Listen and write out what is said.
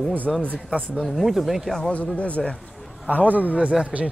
Alguns anos e que está se dando muito bem, que é a rosa do deserto. A rosa do deserto que a gente